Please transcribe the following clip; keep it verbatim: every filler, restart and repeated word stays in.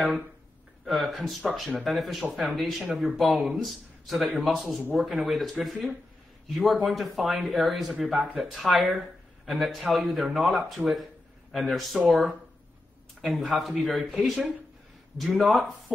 Uh, construction, a beneficial foundation of your bones so that your muscles work in a way that's good for you, you are going to find areas of your back that tire and that tell you they're not up to it and they're sore, and you have to be very patient. Do not